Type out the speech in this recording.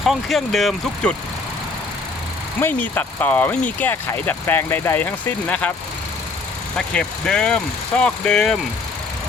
ห้องเครื่องเดิมทุกจุด ไม่มีตัดต่อไม่มีแก้ไขดัดแปลงใด ๆ ทั้งสิ้นนะครับ ตะเข็บเดิม ซอกเดิม